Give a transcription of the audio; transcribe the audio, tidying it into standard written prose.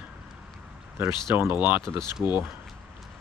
That are still on the lot of the school.